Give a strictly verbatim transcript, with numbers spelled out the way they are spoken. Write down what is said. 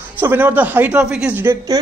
So whenever the high traffic is detected,